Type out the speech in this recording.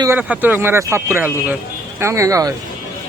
করে ছাত্র মেরে সাফ করে ফেলতেছে, এমন কেঙ্গা হয়।